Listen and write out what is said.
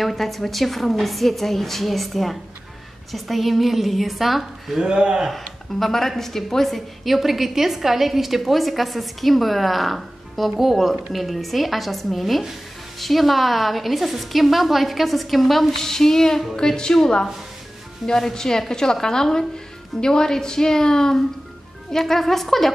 Uitați-vă ce frumusețe aici este. Aceasta e Melissa. V-am arătat niște poze. Eu pregătesc, aleg niște poze ca să schimb logo-ul Melisei, a Jasminei. Și la Melissa să schimbăm, planificăm să schimbăm și căciula. Deoarece căciula canalului, deoarece ea crescut de